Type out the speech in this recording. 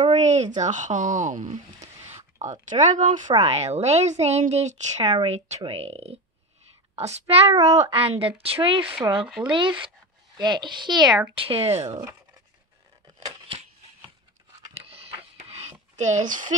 Is a home. A dragonfly lives in the cherry tree. A sparrow and a tree frog live here too. They